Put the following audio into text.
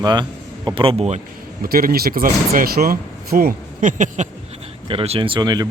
Да? Попробувати. Бо ти раніше казав, що це що? Фу. Коротше, він цього не любив.